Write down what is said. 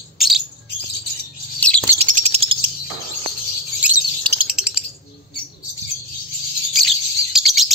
(no speech)